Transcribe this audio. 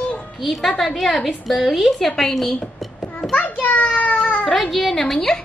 Kita tadi habis beli siapa ini? Frozen. Frozen namanya?